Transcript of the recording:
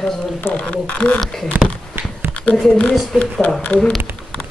Casa del Popolo, perché? Perché gli spettacoli.